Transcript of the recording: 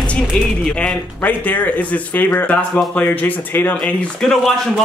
1980, and right there is his favorite basketball player, Jayson Tatum, and he's gonna watch him.